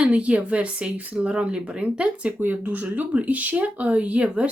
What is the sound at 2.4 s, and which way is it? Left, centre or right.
Speech, right.